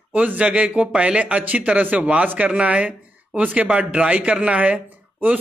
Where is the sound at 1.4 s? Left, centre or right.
Right.